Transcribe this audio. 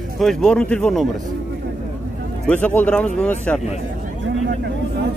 Xo'sh, bormi telefon nomeringiz? Bo'lsa qoldiramiz, bo'lmasa shart emas.